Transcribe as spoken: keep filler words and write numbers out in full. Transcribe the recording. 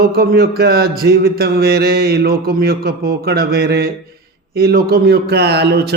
లోకం యొక్క జీవితం వేరే, ఈ లోకం యొక్క పోకడ వేరే, ఈ లోకం యొక్క ఆలోచన.